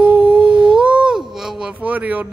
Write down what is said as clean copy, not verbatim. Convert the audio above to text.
Ooh, 140 on.